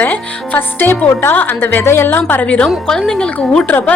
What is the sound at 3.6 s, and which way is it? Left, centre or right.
Speech, left.